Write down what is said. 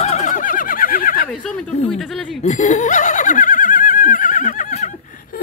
Sí, cabezón, mi tortuguita, sale así.